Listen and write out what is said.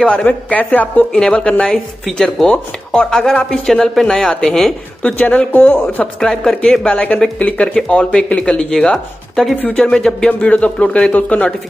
बारे में कैसे आपको इनेबल करना है इस फीचर को। और अगर आप इस चैनल पे नए आते हैं तो चैनल को सब्सक्राइब करके बेल आइकन पे क्लिक करके ऑल पे क्लिक कर लीजिएगा, ताकि फ्यूचर में जब भी हम वीडियो अपलोड करें तो उसका नोटिफिकेशन।